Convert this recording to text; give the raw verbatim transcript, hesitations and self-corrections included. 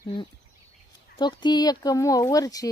हम्म. तो ती एक मो वरची.